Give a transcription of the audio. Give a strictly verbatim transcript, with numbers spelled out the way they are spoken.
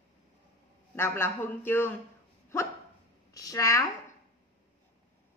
Đọc là huân chương huýt sáo.